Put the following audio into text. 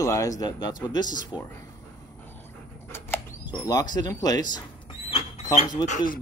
Realize that that's what this is for. So it locks it in place. Comes with this.